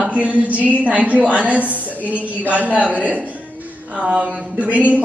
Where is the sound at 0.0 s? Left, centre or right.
Right.